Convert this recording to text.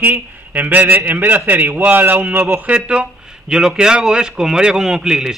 Aquí, en vez de hacer igual a un nuevo objeto, yo lo que hago es como haría con un click.